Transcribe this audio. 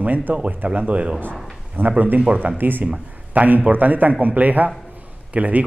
Momento o está hablando de dos? Es una pregunta importantísima, tan importante y tan compleja que les digo.